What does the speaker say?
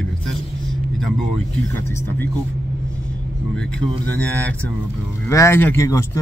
Chcesz? I tam było i kilka tych stawików. Mówię, kurde, nie chcę. Mówię, weź jakiegoś.